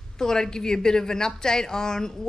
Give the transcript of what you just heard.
Thought I'd give you a bit of an update on